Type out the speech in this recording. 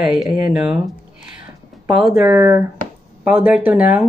Ayan o. Powder. Powder to ng